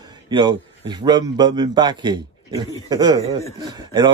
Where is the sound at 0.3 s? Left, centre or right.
Centre.